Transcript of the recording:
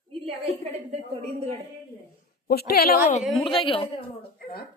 ಇಲ್ಲ, ಈ ಕಡೆ ಬಿದ್ದೈತೆ ನೋಡಿ ಹಿಂದ್ಗಡೆ. ಅಷ್ಟು ಎಲ್ಲ ಮುರಿದಾಗ್ಯಾವ.